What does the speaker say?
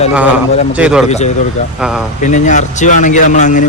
പോലെ നമുക്ക് ചെയ്ത് കൊടുക്കാം. ചെയ്ത് കൊടുക്കാം. പിന്നെ ഇനി അർച്ചി വേണമെങ്കിൽ നമ്മൾ അങ്ങനെ.